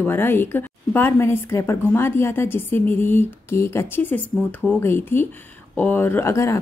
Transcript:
दोबारा एक बार मैंने स्क्रैपर घुमा दिया था, जिससे मेरी केक अच्छे से स्मूथ हो गई थी। और अगर आप